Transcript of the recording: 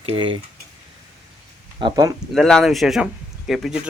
Okay, അപ്പം ഇതെല്ലാമാണ് വിശേഷം. KPG.